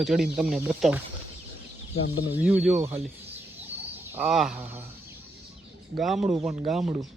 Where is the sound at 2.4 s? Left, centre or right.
Centre.